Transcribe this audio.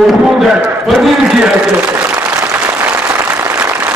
मौजूद है, वजीर की हैसियत से।